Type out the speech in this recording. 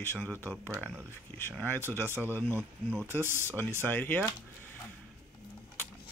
Without prior notification. Alright, so just a little notice on the side here.